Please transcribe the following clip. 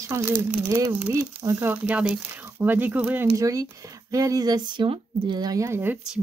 Changer. Et oui, encore, regardez, on va découvrir une jolie réalisation. Derrière, il y a le petit